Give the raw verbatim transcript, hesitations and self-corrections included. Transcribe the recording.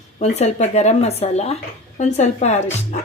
ಒಂದು ಸ್ವಲ್ಪ ಗರಂ ಮಸಾಲ, ಒಂದು ಸ್ವಲ್ಪ ಅರಿಶಿನ.